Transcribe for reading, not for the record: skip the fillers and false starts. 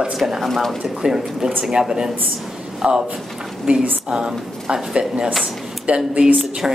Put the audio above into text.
What's going to amount to clear and convincing evidence of Lee's unfitness. Then Lee's attorney.